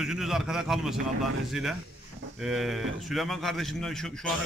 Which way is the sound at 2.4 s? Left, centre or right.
Centre.